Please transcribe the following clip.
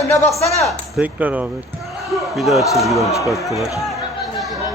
Önüne baksana. Tekrar Ahmet. Bir daha çizgiden çıkarttılar.